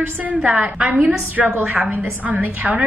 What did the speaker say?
Person that I'm gonna struggle having this on the counter.